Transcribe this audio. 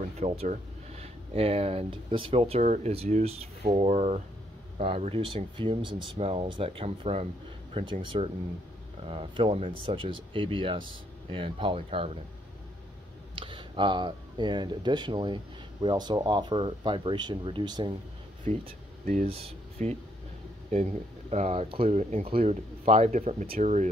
Filter, and this filter is used for reducing fumes and smells that come from printing certain filaments such as ABS and polycarbonate. And additionally, we also offer vibration reducing feet. These feet include 5 different materials.